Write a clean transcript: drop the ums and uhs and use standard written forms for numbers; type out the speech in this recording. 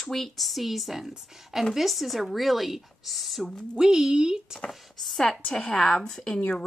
Sweet Seasons. And this is a really sweet set to have in your